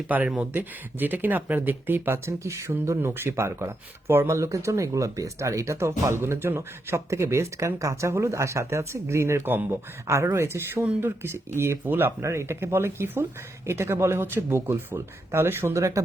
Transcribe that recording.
পাড়ের মধ্যে, যেটা কিনা আপনারা দেখতেই পাচ্ছেন কি সুন্দর নকশি পার করা। ফর্মাল লোকের জন্য এগুলো বেস্ট। আর এটা তো ফাল্গুনের জন্য সব থেকে বেস্ট, কারণ কাঁচা হলুদ আর সাথে আছে গ্রিনের কম্বো। আরও রয়েছে সুন্দর কিছু ইয়ে ফুল, আপনার এটাকে বলে কি ফুল? এটাকে বলে হচ্ছে বকুল ফুল। তাহলে সুন্দর একটা।